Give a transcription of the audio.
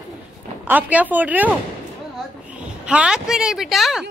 आप क्या फोड़ रहे हो? हाथ पे नहीं बेटा।